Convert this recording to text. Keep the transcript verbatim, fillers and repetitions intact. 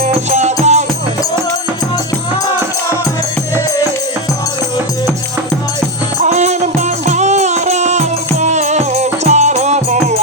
সদাই। মন বান্ধারাই চরণে।